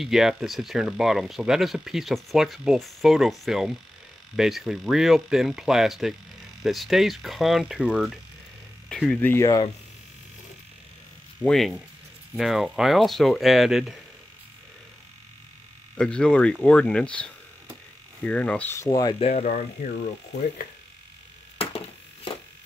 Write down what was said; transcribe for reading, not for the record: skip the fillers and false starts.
Gap that sits here in the bottom. So that is a piece of flexible photo film, basically real thin plastic that stays contoured to the wing. Now I also added auxiliary ordnance here, and I'll slide that on here real quick.